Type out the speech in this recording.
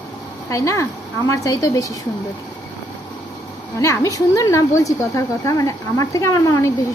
তাই না? আমার চাইতেও বেশি সুন্দর। মানে আমি সুন্দর না বলছি কথার কথা, মানে আমার থেকে আমার মা অনেক বেশি।